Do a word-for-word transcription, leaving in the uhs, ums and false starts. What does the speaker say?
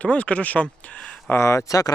Тому я скажу, що а, ця